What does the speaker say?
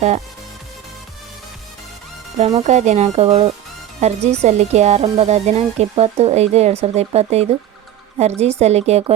ಪ್ರಮುಖ ದಿನಾಂಕಗಳು: ಅರ್ಜಿ ಸಲ್ಲಿಕೆಯ ಆರಂಭದ ದಿನಾಂಕ 20-5-2025. ಅರ್ಜಿ ಸಲ್ಲಿಕೆಯ.